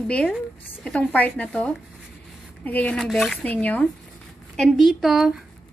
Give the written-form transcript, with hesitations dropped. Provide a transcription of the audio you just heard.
Bills. Itong part na to. Lagay nyo ng bills ninyo. And dito,